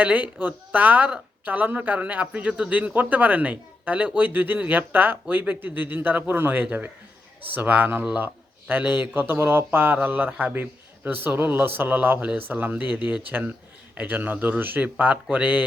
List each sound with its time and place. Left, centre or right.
0.0 s a man's voice: centre